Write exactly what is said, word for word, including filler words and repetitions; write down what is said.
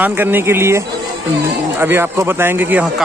स्नान करने के लिए। अभी आपको बताएंगे कि।